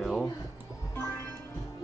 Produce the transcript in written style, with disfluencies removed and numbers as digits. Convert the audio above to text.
Bill.